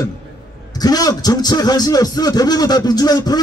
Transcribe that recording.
그냥 정치에 관심이 없으면 대부분 다 민주당이.